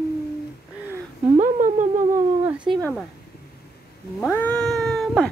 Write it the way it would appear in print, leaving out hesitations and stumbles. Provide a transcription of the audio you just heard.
Mama, mama, mama, mama. Say mama. Mama.